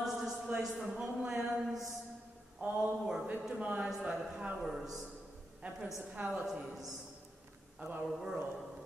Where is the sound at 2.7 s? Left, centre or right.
Centre.